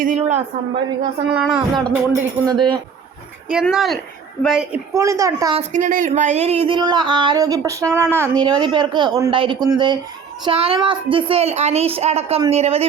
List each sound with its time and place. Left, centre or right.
0.0 s speech: right
1.3 s speech: centre
2.5 s speech: centre
3.5 s speech: centre
5.5 s speech: right